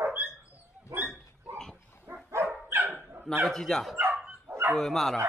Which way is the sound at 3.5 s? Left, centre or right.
Centre.